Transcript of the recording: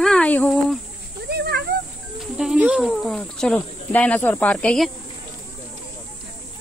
कहाँ आई हो? Dinosaur park, चलो डायनासोर पार्क है ये।